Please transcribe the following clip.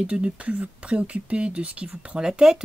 Et de ne plus vous préoccuper de ce qui vous prend la tête.